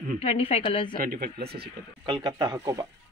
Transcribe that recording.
25 colours. 25 colours ಸಿಗುತ್ತೆ. ಕಲ್ಕತ್ತಾ ಹಕೋಬ.